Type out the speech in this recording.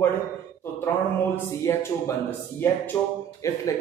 વડે, તો 3 mall CHO બંધ CHO એટલે.